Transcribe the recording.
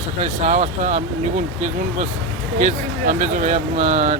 सकाळी 6 वाजता निघून केजहून बस केज अंबाजोगाई या.